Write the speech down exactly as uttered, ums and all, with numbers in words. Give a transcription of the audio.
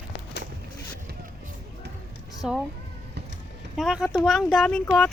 So, nakakatuwa, ang daming cotton.